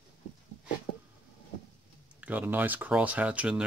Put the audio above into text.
Got a nice crosshatch in